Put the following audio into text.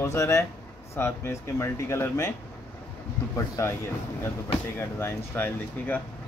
Trouser है, साथ में इसके मल्टी कलर में दुपट्टा। ये देखिएगा दुपट्टे का डिज़ाइन स्टाइल देखिएगा।